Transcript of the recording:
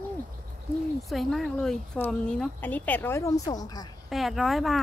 นี่สวยมากเลยฟอร์มนี้เนาะ อันนี้800รวมส่งค่ะ 800 บาท